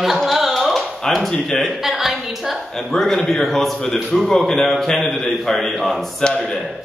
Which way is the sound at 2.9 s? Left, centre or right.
Centre.